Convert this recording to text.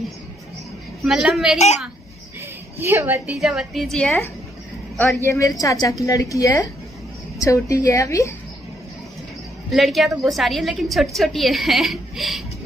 मतलब मेरी माँ। ये भतीजा भतीजी है और ये मेरे चाचा की लड़की है, छोटी है अभी। लड़कियां तो बहुत सारी है लेकिन छोटी छोटी है।